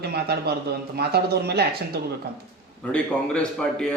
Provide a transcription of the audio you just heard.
ಮಾತಾಡಬಾರ್ದು ಅಂತ, ಮಾತಾಡಿದವ್ರ ಮೇಲೆ ಆಕ್ಷನ್ ತಗೋಬೇಕಂತ. ನೋಡಿ, ಕಾಂಗ್ರೆಸ್ ಪಾರ್ಟಿಯ.